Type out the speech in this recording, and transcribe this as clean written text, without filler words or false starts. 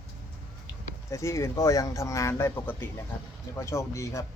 แต่ที่อื่นก็ยังทำงานได้ปกตินะครับแล้วก็โชคดีครับ